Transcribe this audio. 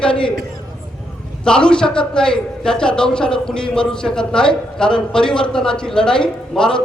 ठिकाणी चालू शकत नाही, त्याच्या दंशानं कुणीही मरू शकत नाही, कारण परिवर्तनाची लढाई मारत.